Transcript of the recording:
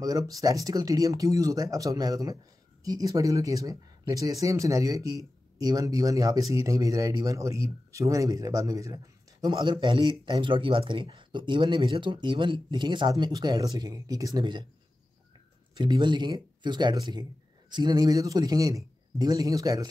मगर अब statistical TDM क्यों यूज़ होता है, अब समझ में आएगा तुम्हें कि इस पर्टिकुलर केस में let's say same scenario है कि A1 B1 यहाँ पे C नहीं भेज रहा है, D1 और E शुरू में नहीं भेज रहा है, बाद में भेज रहा है। तो हम अगर पहले टाइम स्लॉट की बात करें तो A1 ने भेजा तो A1 लिखेंगे, साथ में उसका एड्रेस लिखेंगे कि किसने भेजा, फिर B1 लिखेंगे, फिर उसका एड्रेस लिखेंगे। C ने नहीं भेजा तो उसको लिखेंगे ही नहीं, D1 लिखेंगे, उसका एड्रेस।